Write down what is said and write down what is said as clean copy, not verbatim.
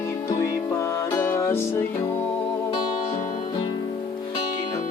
Ito'y para sa'yo.